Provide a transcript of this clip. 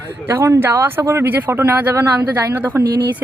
যখন যাওয়া আসা করবে ব্রিজের ফটো নেওয়া যাবে না, আমি তো জানি না, তখন নিয়ে নিয়েছি।